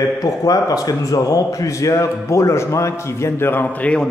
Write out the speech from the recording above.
Pourquoi? Parce que nous aurons plusieurs beaux logements qui viennent de rentrer. On